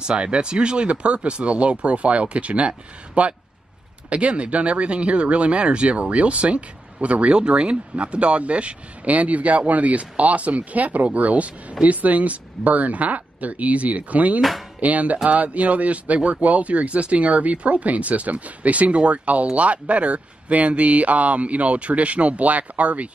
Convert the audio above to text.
Side. That's usually the purpose of the low profile kitchenette. But again, they've done everything here that really matters. You have a real sink with a real drain, not the dog dish, and you've got one of these awesome Capital Grilles. These things burn hot, they're easy to clean, and you know, they work well with your existing RV propane system. They seem to work a lot better than the you know, traditional black RV.